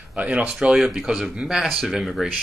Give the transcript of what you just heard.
In Australia, because of massive immigration,